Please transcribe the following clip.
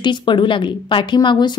पडू लागली. पाठीमागून.